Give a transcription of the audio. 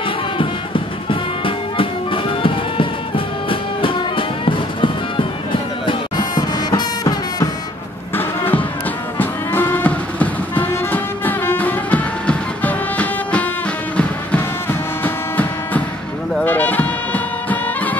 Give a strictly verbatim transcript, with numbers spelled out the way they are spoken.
अगर।